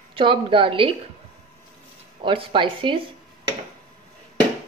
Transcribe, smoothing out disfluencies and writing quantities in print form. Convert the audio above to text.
Chopped garlic और spices.